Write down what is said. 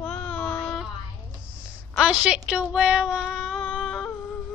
I sit to where.